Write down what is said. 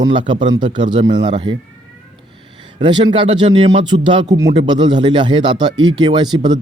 2 लाखापर्यंत कर्ज मिळणार आहे. रेशन कार्डाच्या नियमात सुद्धा खूप मोठे बदल झालेले आहेत. आता eKYC पद्धती.